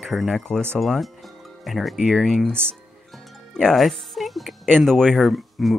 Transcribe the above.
Her necklace a lot, and her earrings. Yeah, I think in the way her